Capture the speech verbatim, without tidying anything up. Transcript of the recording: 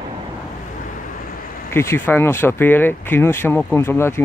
Che ci fanno sapere che noi siamo controllati.